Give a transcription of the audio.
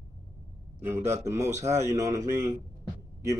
And without the Most High, you know what I mean, giving